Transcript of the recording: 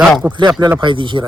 कुठले आपल्याला फायदेशीर आहे?